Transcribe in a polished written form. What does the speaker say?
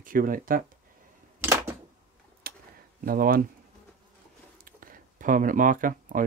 Accumulate tap. Another one. Permanent marker. I